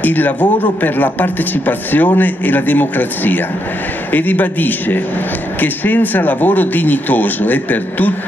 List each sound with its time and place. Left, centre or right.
0.0 s a man's voice: left